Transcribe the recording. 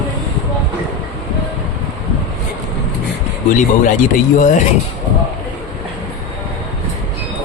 ગોલી બહુ રાજી થઈ ગયો હે.